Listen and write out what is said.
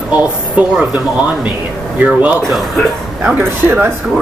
All four of them on me. You're welcome. I don't give a shit, I scored.